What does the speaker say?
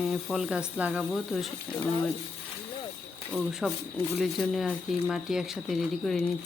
ফল গাছ লাগাবো, তো সবগুলির জন্য আর কি মাটি একসাথে রেডি করে নিচ্ছি।